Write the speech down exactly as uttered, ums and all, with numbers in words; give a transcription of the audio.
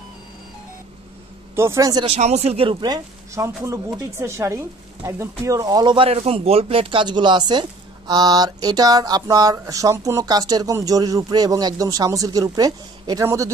তো ফ্রেন্ডস, এটা শামু সিল্কের উপরে সম্পূর্ণ বুটিক্সের শাড়ি, একদম pure all over এরকম গোল্ড প্লেট কাজগুলো আছে। আর এটার আপনার সম্পূর্ণ কাজটা এরকম জরির উপরে এবং একদম শামু সিল্কের উপরে। এটার মধ্যে।